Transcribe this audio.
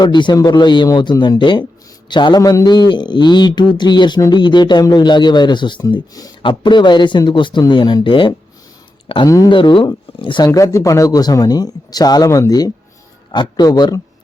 డిసెంబర్లో ఏమవుతుందంటే చాలామంది ఈ 2-3 ఇయర్స్ నుండి ఇదే టైంలో ఇలాగే వైరస్ వస్తుంది. అప్పుడే వైరస్ ఎందుకు వస్తుంది అని అంటే అందరూ సంక్రాంతి పండుగ కోసమని చాలామంది అక్టోబర్,